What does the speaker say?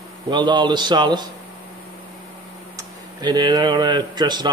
Weld all this solid, and then I'm going to dress it